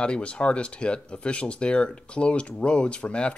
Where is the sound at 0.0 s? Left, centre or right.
Left.